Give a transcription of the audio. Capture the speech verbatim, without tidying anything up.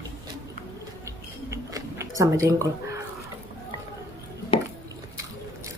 Sama jengkol.